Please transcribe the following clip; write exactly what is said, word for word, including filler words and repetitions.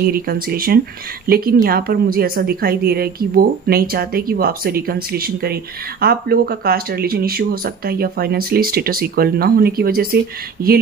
Reconciliation, लेकिन यहाँ पर मुझे ऐसा दिखाई दे रहा है कि वो नहीं चाहते कि वो आपसे रिकंसिलिएशन करें। आप लोगों का cast religion issue हो सकता है या financially status equal ना होने की वजह से ये।